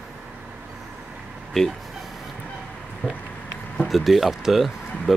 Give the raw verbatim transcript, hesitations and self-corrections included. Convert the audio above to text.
Eight. The day after.